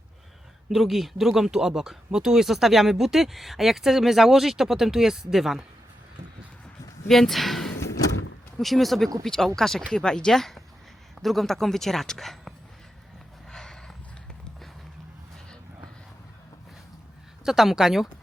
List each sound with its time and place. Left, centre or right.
0.7 s speech: centre
7.1 s speech: centre
7.8 s vehicle: left
8.5 s speech: centre
13.5 s a sound: centre
17.4 s speech: centre